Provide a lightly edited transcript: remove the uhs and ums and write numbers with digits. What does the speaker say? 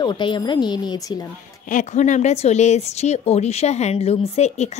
ওটাই আমরা নিয়ে নিয়েছিলাম। এখন আমরা চলে এসেছি ওড়িশা হ্যান্ডলুমসে।